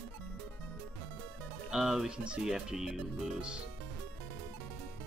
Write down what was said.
We can see after you lose.